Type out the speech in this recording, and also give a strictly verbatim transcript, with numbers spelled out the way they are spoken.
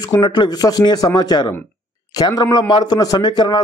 తీసుకున్నట్లు విశ్వసనీయ సమాచారం. కేంద్రంలో మారుతున్న సమీకరణాల.